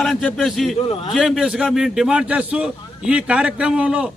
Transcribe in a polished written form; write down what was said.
అని చెప్పేసి జిఎంపీఎస్ గా మేము డిమాండ్ చేస్తూ ఈ కార్యక్రమంలో.